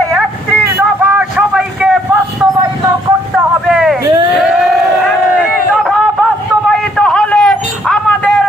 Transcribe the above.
31 দফা সবাইকে বাস্তবায়িত করতে হবে। 31 দফা বাস্তবায়িত হলে আমাদের।